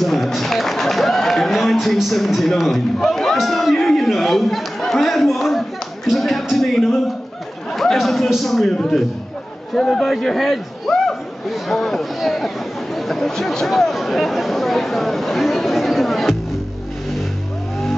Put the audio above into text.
That in 1979. It's not new, you know. I had one because of Captain Eno. That's the first song we ever did. Chill about your head.